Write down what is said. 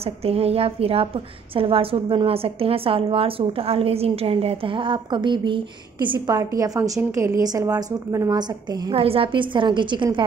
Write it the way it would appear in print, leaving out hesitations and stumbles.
सकते हैं या फिर आप सलवार सूट बनवा सकते हैं। Salwar suit always in trend रहता है। आप कभी भी किसी पार्टी या फंक्शन के लिए सलवार सूट बनवा सकते हैं। गाइस, आप इस तरह की चिकन।